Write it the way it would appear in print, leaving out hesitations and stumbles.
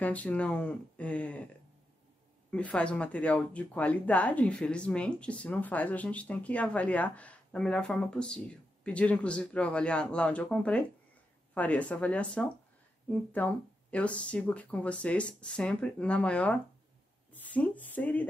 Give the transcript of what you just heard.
Não me faz um material de qualidade, infelizmente. Se não faz, a gente tem que avaliar da melhor forma possível. Pediram, inclusive, para eu avaliar lá onde eu comprei, farei essa avaliação. Então, eu sigo aqui com vocês sempre na maior sinceridade.